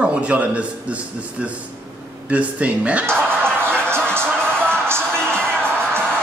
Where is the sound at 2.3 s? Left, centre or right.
Centre.